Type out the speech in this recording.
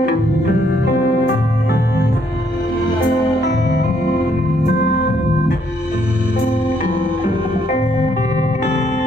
(no speech)